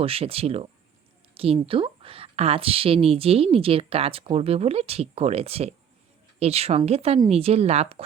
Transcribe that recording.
বসেছিল, কিন্তু আজ সে নিজেই নিজের কাজ করবে বলে ঠিক করেছে। এর সঙ্গে তার নিজের লাভ।